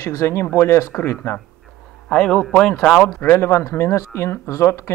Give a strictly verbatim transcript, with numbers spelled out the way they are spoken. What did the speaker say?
За ним более скрытно. I will point out relevant minutes in Zotkin.